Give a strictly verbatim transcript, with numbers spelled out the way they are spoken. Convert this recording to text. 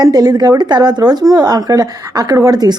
తెలియదు కాబట్టి తర్వాత రోజు అక్కడ అక్కడ కూడా తీసుకు.